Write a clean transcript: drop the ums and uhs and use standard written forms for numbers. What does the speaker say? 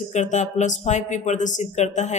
करता है, +5 भी प्रदर्शित करता है।